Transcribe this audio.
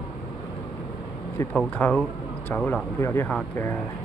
啲鋪頭、酒樓都有啲客嘅。